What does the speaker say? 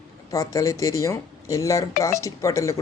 பார்த்தாலே தெரியும். எல்லோரும் பிளாஸ்டிக் பாட்டிலில்.